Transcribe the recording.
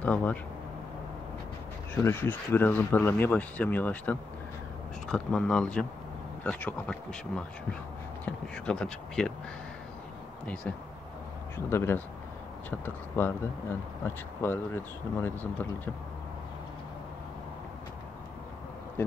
Daha var. Şöyle şu üstü biraz zımparalamaya başlayacağım yavaştan. Üst katmanını alacağım. Biraz çok abartmışım macunu. Yani şu kadarcık bir yer. Neyse. Şurada da biraz çatlaklık vardı. Yani açıklık vardı. Oraya da sürdüm. Oraya da zımparalayacağım.